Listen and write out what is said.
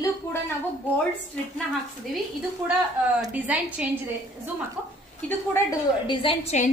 ಇಲ್ಲೂ ಕೂಡ ನಾವು ಗೋಲ್ಡ್ ಸ್ಟ್ರಿಪ್ ನ ಹಾಕ್ಸಿದೀವಿ. ಇದು ಕೂಡ ಡಿಸೈನ್ ಚೇಂಜ್ ಇದೆ. ಝೂಮ್ ಹಾಕು. ಇದು ಕೂಡ ಡಿಸೈನ್ ಚೇಂಜ್.